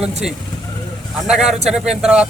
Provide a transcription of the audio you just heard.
నుంచి అన్నగారు చనిపోయిన తర్వాత.